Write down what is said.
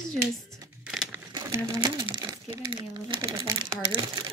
Just, I don't know, it's giving me a little bit of a harder time.